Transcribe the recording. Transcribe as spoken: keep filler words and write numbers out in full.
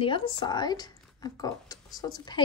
The other side, I've got all sorts of